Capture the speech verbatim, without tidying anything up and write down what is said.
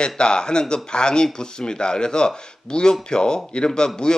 했다 하는 그 방이 붙습니다. 그래서 무효표, 이른바 무효.